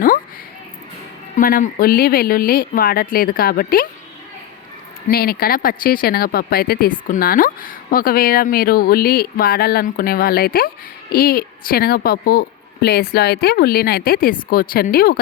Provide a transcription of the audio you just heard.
మనం ఉల్లి వెల్లుల్లి వాడట్లేదు కాబట్టి నేను ఇక్కడ పచ్చి శనగపప్పు అయితే తీసుకున్నాను. ఒకవేళ మీరు ఉల్లి వాడాలనుకునే వాళ్ళైతే ఈ శనగపప్పు ప్లేస్లో అయితే ఉల్లిని అయితే తీసుకోవచ్చండి. ఒక